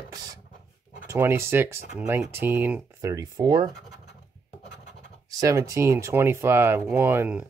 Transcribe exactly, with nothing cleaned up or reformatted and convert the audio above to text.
twenty-six, nineteen, thirty-four, seventeen, twenty-five, one,